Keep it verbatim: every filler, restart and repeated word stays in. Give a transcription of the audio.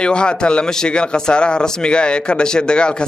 Haatan lama sheegin khasaaraha rasmiga ee ka dhashay dagaalka.